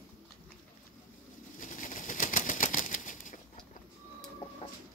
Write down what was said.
(no speech)